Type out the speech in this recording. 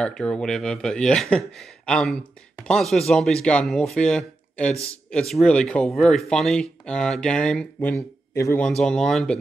Character or whatever, but yeah. Plants vs. Zombies Garden Warfare. It's really cool, very funny game when everyone's online, but